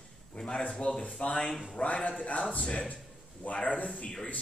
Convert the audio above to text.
We might as well define right at the outset what are the theories.